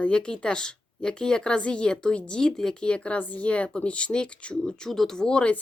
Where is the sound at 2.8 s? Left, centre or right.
Left.